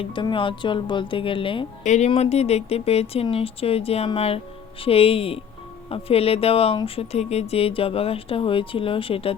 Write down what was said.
একদমই অচল বলতে গেলে। এরই মধ্যেই দেখতে পেয়েছেন নিশ্চয়ই যে আমার সেই ফেলে দেওয়া অংশ থেকে যে জবা গাছটা হয়েছিল সেটা।